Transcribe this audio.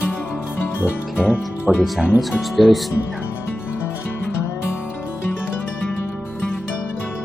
이렇게 붙박이장이 설치되어 있습니다.